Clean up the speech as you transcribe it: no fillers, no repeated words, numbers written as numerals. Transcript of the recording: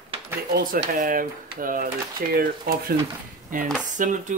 They also have the chair option, and similar to